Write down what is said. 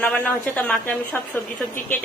রান্না হচ্ছে, তা মাকে আমি সব সবজি টবজি কেটে।